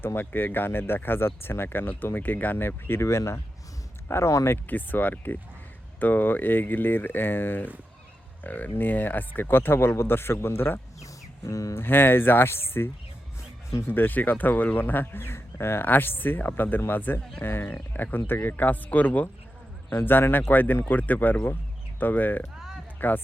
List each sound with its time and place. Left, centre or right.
0.0 s speech: left
3.0 s speech: left
4.5 s speech: left
11.0 s a sound: left
11.7 s speech: left